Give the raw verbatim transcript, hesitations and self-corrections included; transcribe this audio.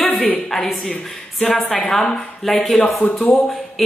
Devez aller suivre sur Instagram, liker leurs photos. Et